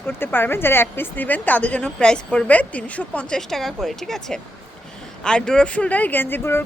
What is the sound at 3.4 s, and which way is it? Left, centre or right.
Speech, centre.